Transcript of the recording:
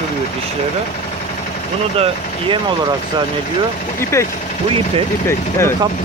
Duruyor dişleri. Bunu da yem olarak zannediyor. Bu ipek. Bu ipek. İpek, evet.